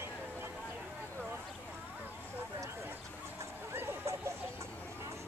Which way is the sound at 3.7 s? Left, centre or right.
Right.